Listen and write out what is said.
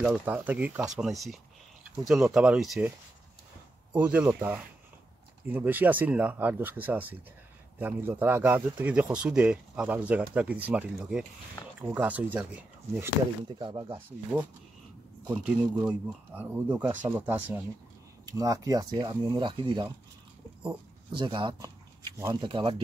লতা থাকি গাছ বানাইছি। অউ যে লতা বার অইছে, অউ যে লতা, ইনো বেশি আছিল না, 8-10 কেসা আছিল। তে আমি লতার আগা থাকি যে কচু দে, আবার জাগাত রাখি দিছি মাটির লগে, অউ গাছ অই যাবে। নেক্সট ইয়ার এখান থাকি আবার গাছ অইব, কন্টিনিউ গ্রো অইব। আর অউ যে গাছটা লতা আছে, আমি রাখি আছে, আমি অনো রাখি দিলাম অউ জাগাত, ওখান থাকি আবার।